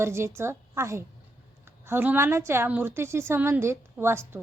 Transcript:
गरजेचं आहे. हनुमानाच्या मूर्तीशी संबंधित वास्तू.